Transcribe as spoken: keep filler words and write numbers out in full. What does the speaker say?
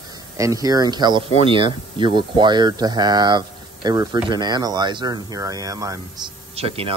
And here in California, you're required to have a refrigerant analyzer, and here I am, I'm checking out.